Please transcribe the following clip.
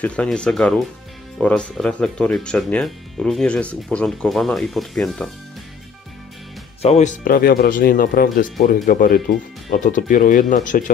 Oświetlenie zegarów oraz reflektory przednie również jest uporządkowana i podpięta. Całość sprawia wrażenie naprawdę sporych gabarytów, a to dopiero 1/3